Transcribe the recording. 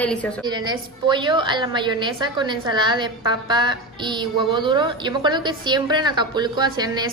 Delicioso. Miren, es pollo a la mayonesa con ensalada de papa y huevo duro. Yo me acuerdo que siempre en Acapulco hacían